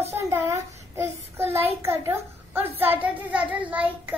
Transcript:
पसंद आया तो इसको लाइक कर दो और ज्यादा से ज्यादा लाइक।